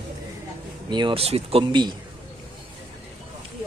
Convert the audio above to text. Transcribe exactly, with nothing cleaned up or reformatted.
Mior Sweet Kombi.